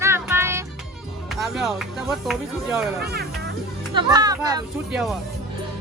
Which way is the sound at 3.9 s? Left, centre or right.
Centre.